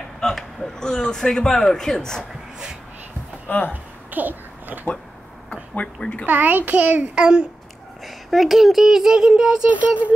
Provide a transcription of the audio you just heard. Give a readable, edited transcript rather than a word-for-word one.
Let's say goodbye to the kids. Okay. What? Where'd you go? Bye, kids. We can do second.